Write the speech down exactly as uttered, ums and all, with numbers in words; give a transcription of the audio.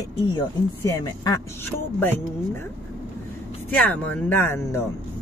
Io insieme a Chopin stiamo andando.